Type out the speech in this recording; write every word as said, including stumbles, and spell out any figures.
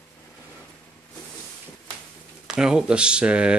I hope this uh,